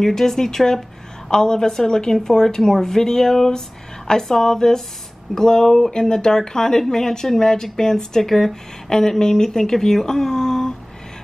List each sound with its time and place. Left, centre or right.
0.0 s speech: centre